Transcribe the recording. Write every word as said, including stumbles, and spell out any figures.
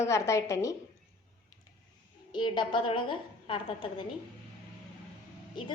ಅರ್ಧ ಇಟ್ಟನಿ, ಈ ಡಬ್ಬದೊಳಗೆ ಅರ್ಧ ತೆಗ್ದನಿ. ಇದು.